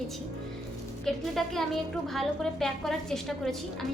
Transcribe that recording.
কেটলিটাকে আমি একটু ভালো করে প্যাক করার চেষ্টা করেছি। আমি।